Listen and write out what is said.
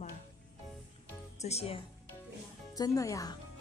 吗？这些，真的呀。